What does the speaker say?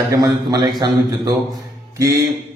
राज्यामध्ये तुम्हाला एक सांगू इच्छितो की.